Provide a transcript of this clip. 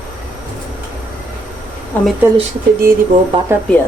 আমি তেলের সাথে দিয়ে দিব বাটা পেঁয়াজ।